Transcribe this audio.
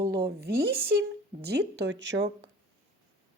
Було вісім діточок.